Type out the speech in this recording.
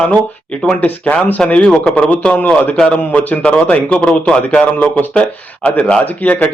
ఇటువంటి స్కామ్స్ అనేవి ఒక ప్రభుత్వంలో అధికారం వచ్చిన తర్వాత ఇంకో ప్రభుత్వం అధికారంలోకి వస్తే అది రాజకీయ.